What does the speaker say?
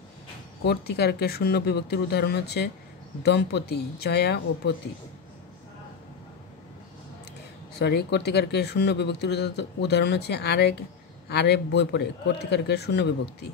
কর্তৃকারকের শূন্য বিভক্তির উদাহরণ হচ্ছে দম্পতি, জয়া ও পতি। সরি, কর্তৃকারকের শূন্য বিভক্তির উদাহরণ হচ্ছে আরেক আরেক বই পড়ে, কর্তৃকারকের শূন্য বিভক্তি।